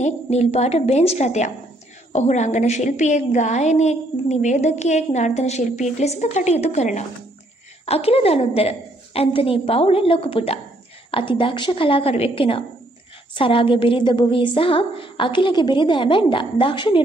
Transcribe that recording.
නිල් පාට බෙන්ස් රථයක්. ඔහු රංගන ශිල්පියෙක්, ගායකයෙක්, නිවේදකයෙක්, නර්තන ශිල්පියෙක් ලෙසද කටයුතු කරනවා. අකිල දනුද්දර ඇන්තනී පවුලේ ලොකු පුතා. අතිදක්ෂ කලාකරුවෙක් වෙනවා. සරාගේ බිරිඳ බුවී සහ අකිලගේ බිරිඳ ඇමැන්ඩා දක්ෂ.